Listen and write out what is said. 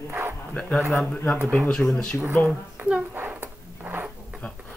Not the Bengals who were in the Super Bowl? No. Oh.